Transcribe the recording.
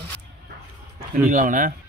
பண்ணிக்கலாமாண்ணே?